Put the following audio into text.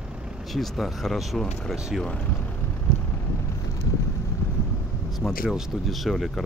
Чисто, хорошо, красиво. Смотрел, что дешевле.